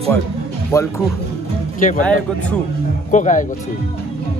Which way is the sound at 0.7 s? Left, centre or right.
Centre.